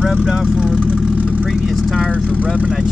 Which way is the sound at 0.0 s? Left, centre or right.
Right.